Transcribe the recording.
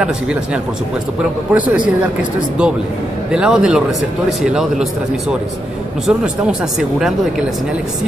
Recibir la señal, por supuesto, pero por eso decía Edgar que esto es doble, del lado de los receptores y del lado de los transmisores. Nosotros nos estamos asegurando de que la señal existe.